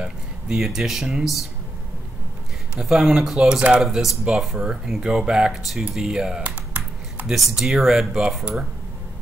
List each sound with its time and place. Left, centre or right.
0.6 s speech: centre
2.7 s speech: centre
6.4 s computer keyboard: right
7.2 s speech: centre